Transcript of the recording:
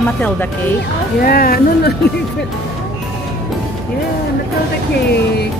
Matilda cake? Yeah, no. Yeah, Matilda cake.